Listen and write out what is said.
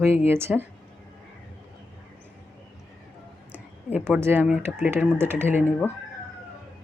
হয়ে গিয়েছে। এ পর্যায়ে আমি একটা প্লেটের মধ্যে এটা ঢেলে নিব।